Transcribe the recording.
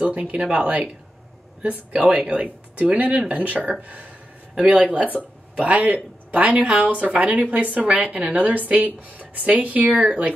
Still thinking about like just going, like doing an adventure and be like, let's buy a new house or find a new place to rent in another state, stay here. Like,